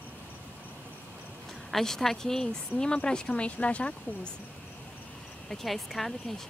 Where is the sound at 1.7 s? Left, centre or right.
Centre; by 4.0 s left.